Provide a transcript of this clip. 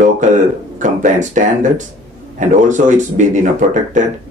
Local compliance standards, and also it's been protected.